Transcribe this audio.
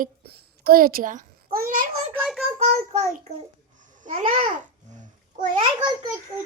కోయొచ్చుగా.